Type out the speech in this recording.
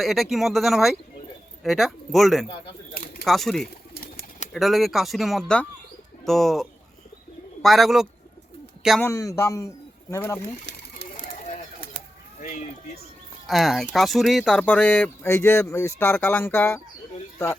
এটা কি মদ্দা জানো ভাই? এটা গোল্ডেন কাসুরি। এটা হলো কি কাসুরি মদ্দা। তো পায়রাগুলো কেমন দাম নেবেন আপনি? হ্যাঁ, কাসুরি, তারপরে এই যে স্টার কালাঙ্কা।